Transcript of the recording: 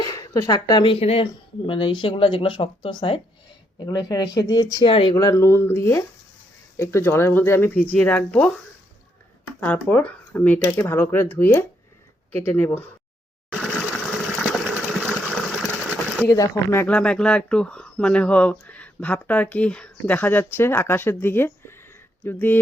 তো শাকটা আমি এখানে মানে সেগুলো যেগুলো শক্ত সাইড এগুলো এখানে রেখে দিয়েছি, আর এগুলো নুন দিয়ে একটু জলের মধ্যে আমি ভিজিয়ে রাখবো। তারপর আমি এটাকে ভালো করে ধুয়ে কেটে নেব। এদিকে দেখো মেঘলা মেঘলা একটু মানে ভাবটা আর কি দেখা যাচ্ছে আকাশের দিকে। যদি।